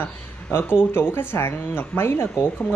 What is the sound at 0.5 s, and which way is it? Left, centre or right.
Speech, left.